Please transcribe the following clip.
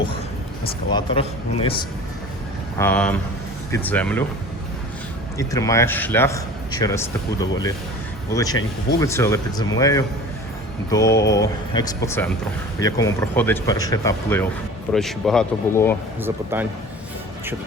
Ескалаторах вниз під землю і тримаєш шлях через таку доволі величеньку вулицю, але під землею до експоцентру, в якому проходить перший етап плей-офф. Коротше, багато було запитань щодо.